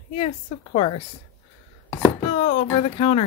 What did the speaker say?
Yes, of course. Spill all over the counter.